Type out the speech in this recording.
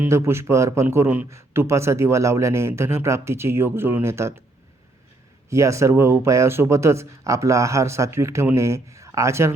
गंधपुष्प अर्पण करून तुपाचा दिवा लावल्याने धनप्राप्तीचे योग जुळून येतात. या सर्व उपायासोबतच आपला आहार सात्विक ठेवणे, आचरण.